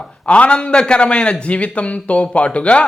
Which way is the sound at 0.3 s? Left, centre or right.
Left.